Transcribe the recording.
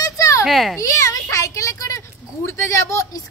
হ্যাঁ। আমি সাইকেলে করে ঘুরতে যাব।